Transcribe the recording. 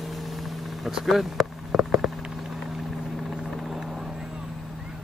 Looks good.